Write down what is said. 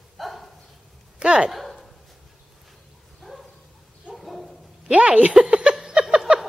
Good. Yay.